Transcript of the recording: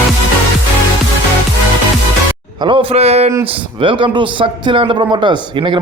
Hello friends, welcome to Sakthi Land Promoters. இன்றைக்கி.